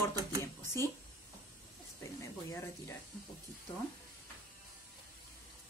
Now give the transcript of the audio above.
Corto tiempo, ¿sí? Espérenme, voy a retirar un poquito.